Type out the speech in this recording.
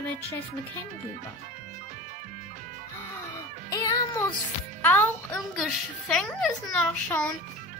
Mit Chase McCain rüber. Er muss auch im Gefängnis nachschauen.